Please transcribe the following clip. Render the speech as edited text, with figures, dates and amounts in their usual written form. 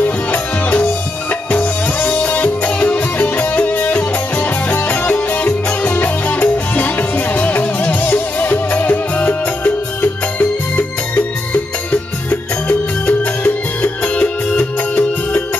Jaja.